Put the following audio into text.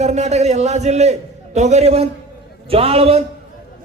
ಕರ್ನಾಟಕದ ಎಲ್ಲಾ ಜಿಲ್ಲೆ ತೊಗರಿ ಬಂತ್, ಜೋಳ ಬಂತ್.